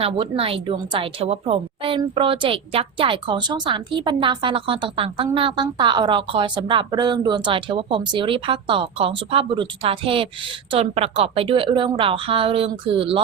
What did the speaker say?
วุฒิในดวงใจเทวพรหมเป็นโปรเจกต์ยักษ์ใหญ่ของช่อง 3 ที่บรรดาแฟนละครต่างๆ ตั้งหน้าตั้งตารอคอยสำหรับเรื่องดวงใจเทวพรหมซีรีส์ภาคต่อของสุภาพบุรุษจุฑาเทพ จนประกอบไปด้วยเรื่องราว 5 เรื่องคือ